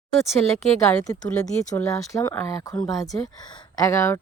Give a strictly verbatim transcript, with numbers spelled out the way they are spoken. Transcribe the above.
তো ছেলেকে গাড়িতে তুলে দিয়ে চলে আসলাম, আর এখন বাজে এগারোটা।